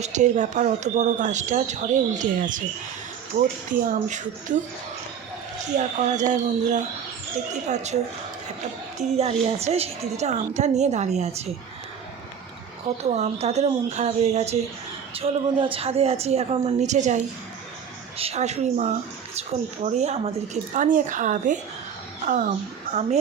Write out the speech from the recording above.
কষ্টের ব্যাপার, অত বড় গাছটা ঝড়ে উল্টে গেছে, ভর্তি আম শুদ্ধ। কী আর করা যায় বন্ধুরা, দেখতেই পাচ্ছ একটা দিদি দাঁড়িয়ে আছে, সেই দিদিটা আমটা নিয়ে দাঁড়িয়ে আছে। কত আম, তাদেরও মন খারাপ হয়ে গেছে। চলো বন্ধুরা, ছাদে আছি, এখন আমরা নিচে যাই। শাশুড়ি মা কিছুক্ষণ পরে আমাদেরকে বানিয়ে খাওয়াবে আম, আমের।